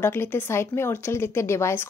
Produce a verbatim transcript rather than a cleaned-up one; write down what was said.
रख लेते हैं साइड में और चलिए देखते हैं डिवाइस।